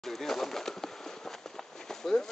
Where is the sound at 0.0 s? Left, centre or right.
Centre.